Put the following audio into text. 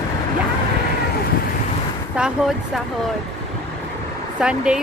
Yeah! Sahod, sahod. Sunday.